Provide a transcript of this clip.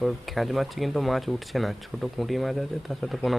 খ্যাঁচ মারছি কিন্তু মাছ উঠছে না, ছোটো পুঁটি মাছ আছে, তার সাথে পোনা।